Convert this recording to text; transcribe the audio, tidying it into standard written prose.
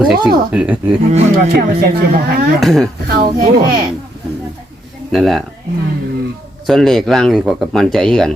ใส่ซื้อ มันว่าแค่ไปใส่เสื้อมองหัน เขาแท้ นั่นแหละ ส่วนเลขล่างนี่ก็กับมันใจคือกัน